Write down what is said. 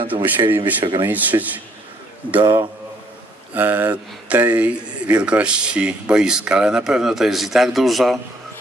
Musieliśmy się ograniczyć do tej wielkości boiska, ale na pewno to jest i tak dużo.